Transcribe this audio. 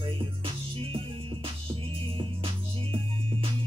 She.